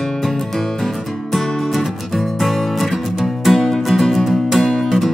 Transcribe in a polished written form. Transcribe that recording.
(no speech)